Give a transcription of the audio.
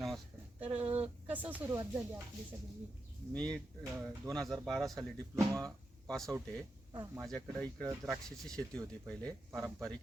नमस्कार. तर कसं सुरुवात झाली आपली सगळी? मी 2012 साली diploma pass out आहे. माझ्याकडे इकडं द्राक्षाची शेती होती पहिले पारंपरिक.